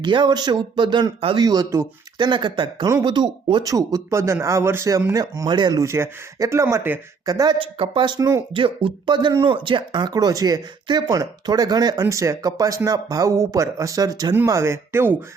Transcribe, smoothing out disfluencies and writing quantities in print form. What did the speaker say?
ગયા વર્ષે ઉત્પાદન આવ્યું હતું તેના કરતાં ઘણું બધું ઓછું ઉત્પાદન આ વર્ષે અમને મળેલું છે. એટલા માટે કદાચ કપાસનું જે ઉત્પાદનનો જે આંકડો છે તે પણ થોડે ઘણે અંશે કપાસના ભાવ ઉપર અસર જન્માવે તેવું.